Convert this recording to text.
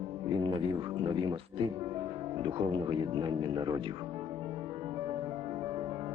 Він навів нові мости духовного єднання народів.